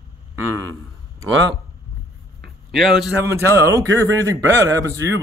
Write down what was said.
Well, yeah, let's just have a mentality. I don't care if anything bad happens to you,